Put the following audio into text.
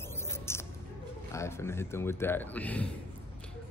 I finna hit them with that.